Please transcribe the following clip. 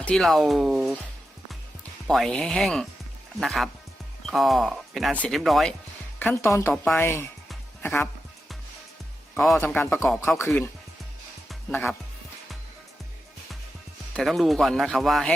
ที่เรา ปล่อยให้แห้งนะครับ ก็เป็นอันเสร็จเรียบร้อย ขั้นตอนต่อไป นะครับ ก็ทำการประกอบเข้าคืน นะครับ แต่ต้องดูก่อนนะครับว่าแห้ง